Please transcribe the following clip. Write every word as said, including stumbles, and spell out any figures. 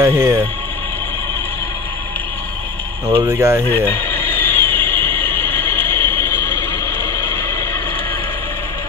Here? And what we got here?